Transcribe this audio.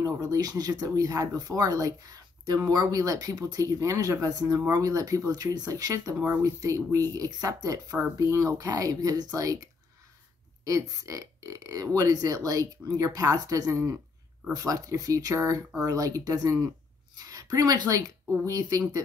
Relationships that we've had before. Like, the more we let people take advantage of us and the more we let people treat us like shit, the more we think we accept it for being okay. Because it's like, what is it? Like, your past doesn't reflect your future, or like it doesn't, pretty much like we think that.